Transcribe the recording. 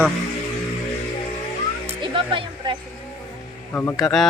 Iba pa yung presyo niyan, kuya. Oh, magkaka